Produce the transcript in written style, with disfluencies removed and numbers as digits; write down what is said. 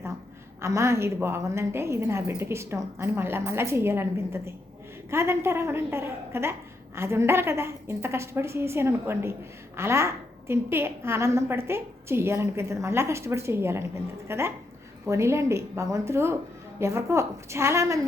అమ్మ ఇది బాగుందంటే ఇది నా బిడ్డకి ఇష్టం అని మళ్ళా మళ్ళీ చెయ్యాలనిపించదు. కాదంటారా, అవునంటారా కదా? అది ఉండాలి కదా. ఇంత కష్టపడి చేశాను అనుకోండి, అలా తింటే ఆనందం పడితే చెయ్యాలనిపించదు, మళ్ళీ కష్టపడి చెయ్యాలనిపించదు కదా. పోనీలేండి, భగవంతుడు ఎవరికో చాలామంది.